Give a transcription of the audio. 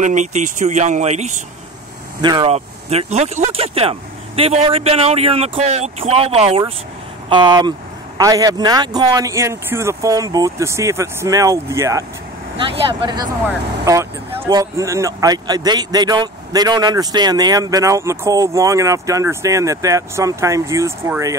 And meet these two young ladies. They're look at them. They've already been out here in the cold 12 hours. I have not gone into the phone booth to see if it smelled yet. Not yet, but it doesn't work. Well, no, they don't understand. They haven't been out in the cold long enough to understand that that's sometimes used for a